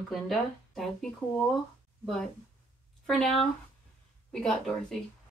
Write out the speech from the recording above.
Glinda. That'd be cool. But for now, we got Dorothy.